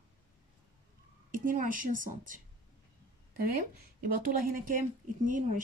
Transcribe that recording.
22 سنتي. تمام، يبقى طولها هنا كام؟ 22.